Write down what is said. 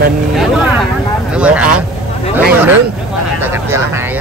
Mình nướng hả? Ngay là nướng. Ta gạch ra làm hai.